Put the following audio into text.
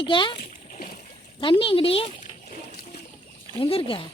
தண்ணி எங்கடி? எங்கே இருக்க?